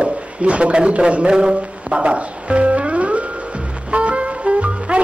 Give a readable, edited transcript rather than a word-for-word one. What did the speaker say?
Είσαι ο καλύτερος μέλος μπαμπάς.